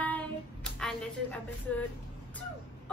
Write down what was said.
And this is episode 2.